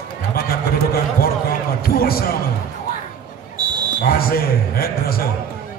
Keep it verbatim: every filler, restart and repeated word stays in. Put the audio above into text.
Menyamakan kedudukan Forkom dua sama. Masih Hendra.